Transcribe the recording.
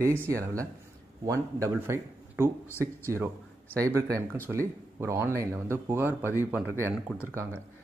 தேசிய அளவில் 155260 சைபர் கிரைமுக்குன்னு சொல்லி ஒரு ஆன்லைனில் வந்து புகார் பதிவு பண்ணுறதுக்கு எண் கொடுத்துருக்காங்க.